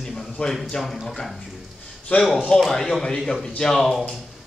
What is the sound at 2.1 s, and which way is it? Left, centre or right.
Speech, left.